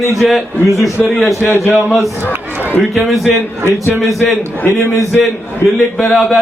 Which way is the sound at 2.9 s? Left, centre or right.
Centre.